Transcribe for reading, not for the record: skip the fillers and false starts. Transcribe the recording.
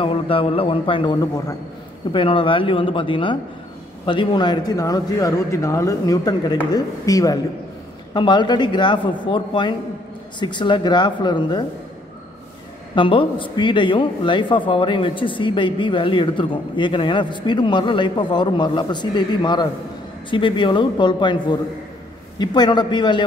அவ்வளோ தேவையில்ல, 1.1 போடுறேன். இப்போ என்னோடய வேல்யூ வந்து பார்த்திங்கன்னா 13,464 நியூட்டன் கிடைக்குது பி வேல்யூ. நம்ம ஆல்ரெடி கிராஃப் 4.6இல் கிராஃபில் இருந்து நம்ம ஸ்பீடையும் லைஃப் ஆஃப் ஹவரையும் வச்சு C by B value எடுத்திருக்கோம் ஏற்கனவே. ஏன்னா ஸ்பீடும் மாறல, லைஃப் ஆஃப் ஹவரும் மாறல. அப்போ C by B மாறாது. C by B எவ்வளவு? 12.4. இப்போ என்னோடய பி வேல்யூ.